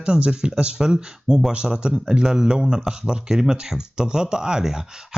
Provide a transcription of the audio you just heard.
تنزل في الأسفل مباشرة إلى اللون الأخضر كلمة حفظ، تضغط عليها.